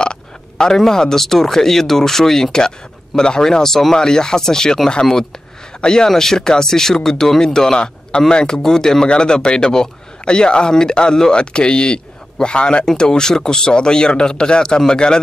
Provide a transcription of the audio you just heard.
Arrimaha dastuurka iyo doorashooyinka. Madaxweynaha Soomaaliya Xasan Sheekh Maxamuud ayaana shirkaasi shir guddoomin doona. Ammaanka guud ee magaalada Baydhabo ayaa ah mid aad loo adkeeyey, waxaana inta uu shirku socdo yar dhaqdhaqaaqa magaalada.